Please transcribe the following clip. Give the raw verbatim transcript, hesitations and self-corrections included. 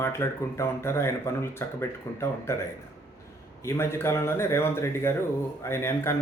మాట్లాడుకుంటూ ఉంటారు, ఆయన పనులు చక్కబెట్టుకుంటూ ఉంటారు ఆయన. ఈ మధ్య కాలంలోనే రేవంత్ రెడ్డి గారు ఆయన ఎన్కాన్.